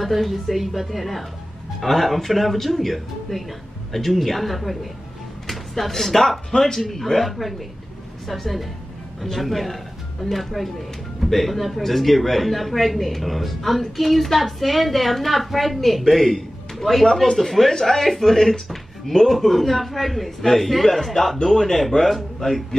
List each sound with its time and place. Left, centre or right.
0.0 s speech: centre
16.7 s a sound: centre
17.4 s speech: centre